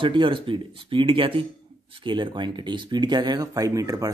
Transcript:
और speed, speed क्या थी? Scalar quantity. Speed क्या कहेगा? 5 मीटर पर।